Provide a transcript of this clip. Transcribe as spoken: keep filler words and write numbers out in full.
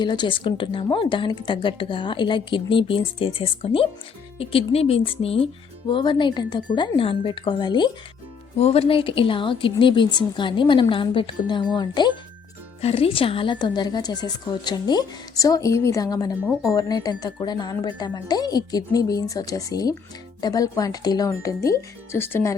చేసుకుంటున్నామో దానికి తగ్గట్టుగా ఇలా కిడ్నీ బీన్స్ తీసేసుకొని ఈ కిడ్నీ బీన్స్ని ఓవర్ నైట్ అంతా కూడా నానబెట్టుకోవాలి. ఓవర్ నైట్ ఇలా కిడ్నీ బీన్స్ని కానీ మనం నానబెట్టుకున్నాము అంటే కర్రీ చాలా తొందరగా చేసేసుకోవచ్చండి. సో ఈ విధంగా మనము ఓవర్ నైట్ అంతా కూడా నానబెట్టామంటే ఈ కిడ్నీ బీన్స్ వచ్చేసి డబల్ క్వాంటిటీలో ఉంటుంది. చూస్తున్నారు.